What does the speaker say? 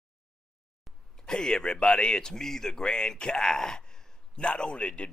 Hey everybody, it's me, the Grand Kai. Not only did